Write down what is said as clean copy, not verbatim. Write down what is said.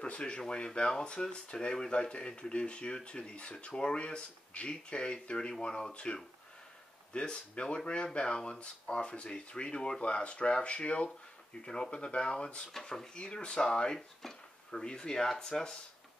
Precision Weighing Balances. Today we'd like to introduce you to the Sartorius GK3102. This milligram balance offers a three-door glass draft shield. You can open the balance from either side for easy access.